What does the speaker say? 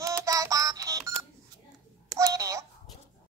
1387归零。